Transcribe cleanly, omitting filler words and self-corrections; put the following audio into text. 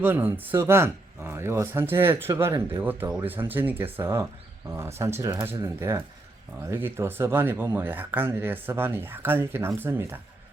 1번은 서반, 요 산채 출발입니다. 이것도 우리 산채님께서 산채를 하셨는데, 여기 또 서반이 보면 약간 이렇게 서반이 약간 이렇게 남습니다.